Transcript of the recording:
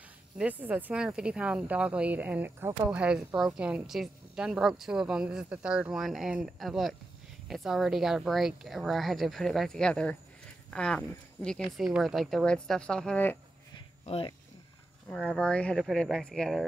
This is a 250-pound dog lead, and Coco has broken. She's done broke two of them. This is the third one, and look, it's already got a break where I had to put it back together. You can see where like the red stuff's off of it. Look, where I've already had to put it back together.